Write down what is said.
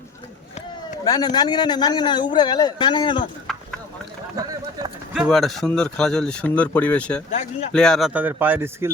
Man man কিনা নে, man কিনা উপরে গেলে ম্যান কিনা ধর। খুব একটা সুন্দর খেলা চলছে, সুন্দর পরিবেশে প্লেয়াররা তাদের পায়ের স্কিল।